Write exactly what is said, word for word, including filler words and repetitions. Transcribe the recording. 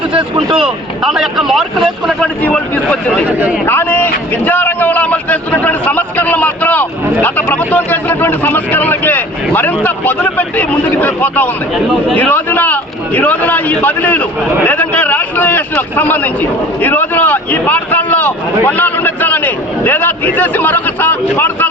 చేసుకుంటూ తన యొక్క మార్కులు వేసుకున్నటువంటి జీవోలు తీసుకొచ్చింది. కానీ విద్యారంగంలో అమలు చేస్తున్నటువంటి సంస్కరణలు మాత్రం గత ప్రభుత్వం చేసినటువంటి సంస్కరణలకి మరింత పదును పెట్టి ముందుకు పోతా ఉంది. ఈ రోజున ఈ రోజున ఈ బదిలీలు లేదంటే రేషనలైజేషన్ సంబంధించి ఈ రోజున ఈ పాఠశాలలో కొన్నాళ్ళు ఉండొచ్చాలని లేదా తీసేసి మరొక సా- పాఠశాల.